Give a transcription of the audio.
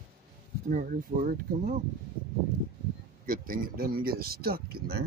in order for it to come out. Good thing it didn't get stuck in there.